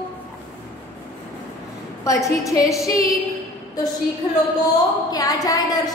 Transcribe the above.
પછી છે શીખ. તો શીખ લોકો ક્યાં જાય?